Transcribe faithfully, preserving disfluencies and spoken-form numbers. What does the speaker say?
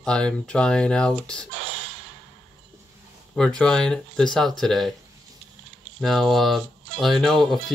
I'm trying out, we're trying this out today. Now, uh, I know a few.